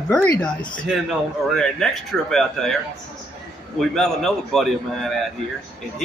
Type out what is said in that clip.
Very nice. And on our next trip out there, we met another buddy of mine out here, and